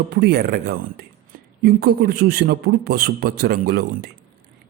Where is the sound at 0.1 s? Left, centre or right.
Right.